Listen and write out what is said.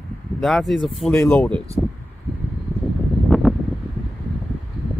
That is fully loaded.